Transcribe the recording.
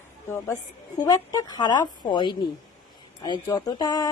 তো বাস খুব একটা খারাপ হয়নি, মানে যতটা।